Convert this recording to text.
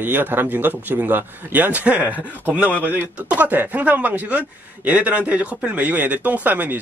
얘가 다람쥐인가 족제비인가 얘한테 겁나 먹여가지고 똑같아. 생산 방식은 얘네들한테 이제 커피를 먹이고 얘네들이 똥 싸면.